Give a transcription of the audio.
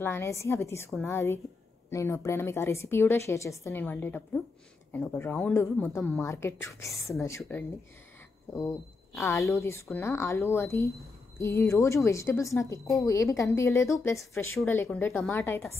అలా అనేసి అవి తీసుకున్నా. అది నేను ఎప్పుడైనా మీకు ఆ రెసిపీ కూడా షేర్ చేస్తాను నేను వండేటప్పుడు. అండ్ ఒక రౌండ్ మొత్తం మార్కెట్ చూపిస్తున్నా చూడండి. సో ఆలు తీసుకున్నా. ఆలు అది ఈరోజు వెజిటేబుల్స్ నాకు ఎక్కువ ఏమి కనిపించలేదు, ప్లస్ ఫ్రెష్ కూడా లేకుండే. టమాటా అయితే.